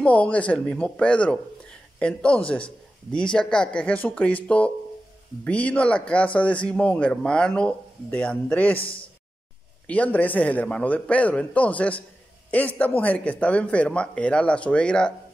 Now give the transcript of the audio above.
Simón es el mismo Pedro. Entonces, dice acá que Jesucristo vino a la casa de Simón, hermano de Andrés. Y Andrés es el hermano de Pedro. Entonces, esta mujer que estaba enferma era la suegra.